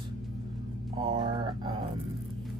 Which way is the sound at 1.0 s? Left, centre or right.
Centre.